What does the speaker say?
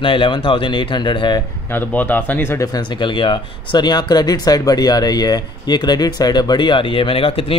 11,800 है, यहाँ तो बहुत आसानी से डिफरेंस निकल गया। सर यहाँ क्रेडिट साइड बड़ी आ रही है, ये क्रेडिट साइड है बड़ी आ रही है। मैंने कहा कितनी